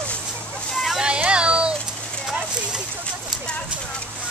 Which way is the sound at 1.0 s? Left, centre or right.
Right.